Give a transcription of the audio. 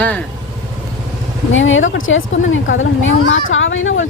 మేము ఏదో ఒకటి చేసుకుందాం, మేము కదలం. మేము మా చావైనా వాళ్ళు.